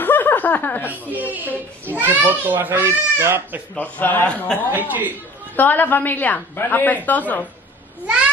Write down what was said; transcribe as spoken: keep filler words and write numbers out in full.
Pinche foto vas a ir toda apestosa. No. Toda la familia, Vale. Apestoso.